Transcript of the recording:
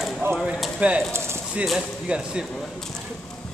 I'm already prepared. Sit, you gotta sit, bro.